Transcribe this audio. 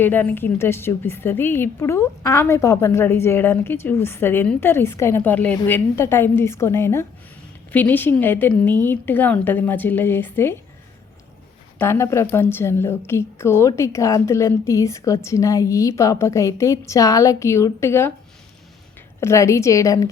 చేయడానికి ఇంట్రెస్ట్ చూపిస్తుంది. ఇప్పుడు ఆమె పాపను రెడీ చేయడానికి చూపిస్తుంది. ఎంత రిస్క్ అయినా పర్లేదు, ఎంత టైం తీసుకొని అయినా ఫినిషింగ్ అయితే నీట్గా ఉంటుంది మా చెల్లె చేస్తే. తన ప్రపంచంలోకి కోటి కాంతులను తీసుకొచ్చిన ఈ పాపకైతే చాలా క్యూట్గా రెడీ చేయడానికి.